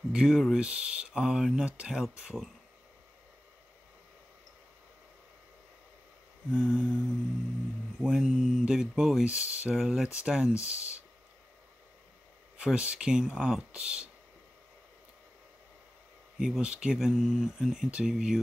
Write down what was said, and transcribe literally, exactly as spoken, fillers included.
Gurus are not helpful. Um, when David Bowie's uh, Let's Dance first came out, he was given an interview.